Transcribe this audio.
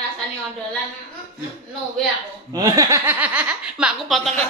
Rasane ondolan no we aku. Makku potong.